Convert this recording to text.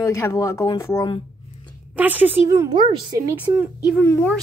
Really have a lot going for him. That's just even worse. It makes him even more.